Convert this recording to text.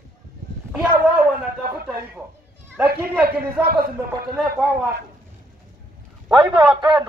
Pia wao wanatafuta hivyo, lakini akili zako zimepotelea kwa hao watu. Kwa hivyo wapendwa.